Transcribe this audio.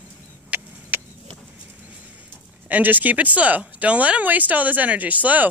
And just keep it slow. Don't let him waste all this energy. Slow.